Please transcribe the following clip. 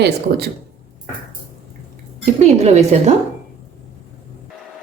వేసుకోవచ్చు. ఇప్పుడు ఇందులో వేసేద్దాం.